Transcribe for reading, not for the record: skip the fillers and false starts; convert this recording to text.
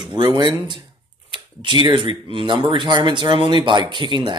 Ruined Jeter's number retirement ceremony by kicking the